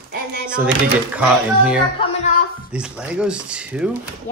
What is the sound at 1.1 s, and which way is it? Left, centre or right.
Speech, centre.